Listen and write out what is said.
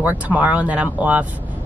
Work tomorrow and then I'm off.